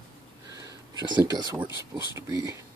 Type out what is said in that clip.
Which I think that's where it's supposed to be.